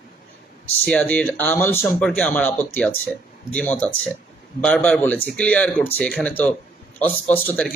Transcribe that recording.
শিয়াদের আমাল সম্পর্কে আমার আপত্তি আছে, দ্বিমত আছে, বারবার বলেছি, ক্লিয়ার করছি, এখানে তো অস্পষ্টতার।